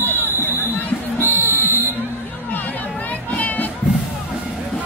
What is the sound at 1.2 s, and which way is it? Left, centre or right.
Music, left.